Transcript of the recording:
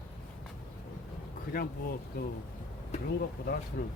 그냥 뭐 그런 것보다 저는.